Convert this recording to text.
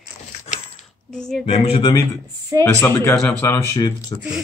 Nemůžete mít ve slabikáři napsáno shit přece.